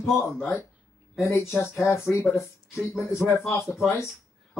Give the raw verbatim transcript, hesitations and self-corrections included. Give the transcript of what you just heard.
Important, right? N H S carefree, but the treatment is worth half the price.